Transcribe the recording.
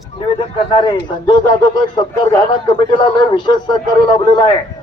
निवेदन करणारे संजय जाधवचा एक सत्कार घ्यायला कमिटीला लय विशेष सहकार्य लाभलेला आहे.